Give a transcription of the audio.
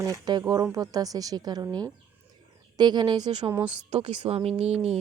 অনেকটাই গরম পড়তেছে সে কারণে। তো এখানে এসে সমস্ত কিছু আমি নিয়ে।